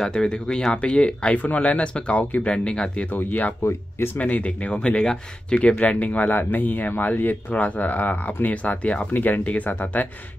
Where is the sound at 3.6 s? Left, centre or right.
Left.